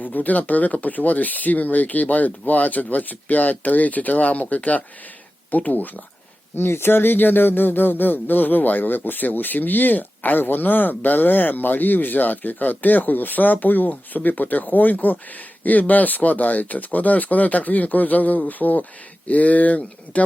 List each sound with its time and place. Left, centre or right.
0.0 s speech: left
6.6 s speech: left